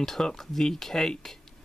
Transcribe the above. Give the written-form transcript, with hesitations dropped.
Took the cake.